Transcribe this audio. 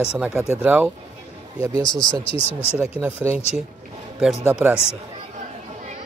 Essa na catedral e a bênção do Santíssimo será aqui na frente, perto da praça.